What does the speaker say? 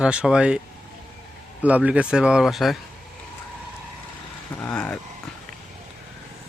সবাই লাভলি গেছে বাবার বাসায়। আর।